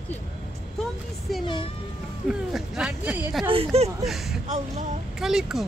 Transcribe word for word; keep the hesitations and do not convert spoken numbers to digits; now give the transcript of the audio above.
Tombiş seni. Verdi ya, yeter ama. Allah. Kaliko.